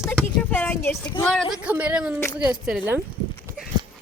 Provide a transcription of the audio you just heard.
Dakika falan geçtik. Bu arada kameramanımızı gösterelim.